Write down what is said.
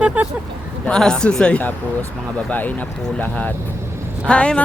Lalaki, Maaso sa'yo. Tapos mga babae na po lahat. Hi.